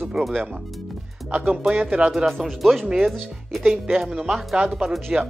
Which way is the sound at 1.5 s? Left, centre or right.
Centre.